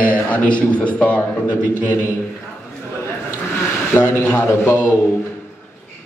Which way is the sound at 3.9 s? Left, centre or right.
Left.